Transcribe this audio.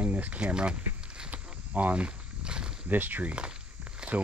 This camera on this tree. So.